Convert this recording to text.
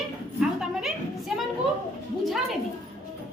ଆଉ ତାମାନେ ସେମାନଙ୍କୁ ବୁଝାବେ ବି।